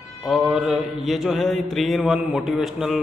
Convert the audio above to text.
और ये जो है 3 in 1 motivational.